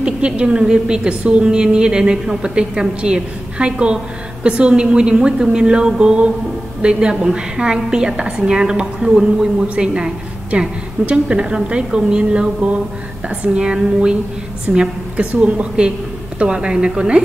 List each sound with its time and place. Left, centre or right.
0.0 s a woman's voice: centre
10.5 s a woman's voice: right